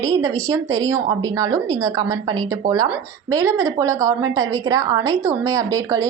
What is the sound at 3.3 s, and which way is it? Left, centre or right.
A woman's voice, centre.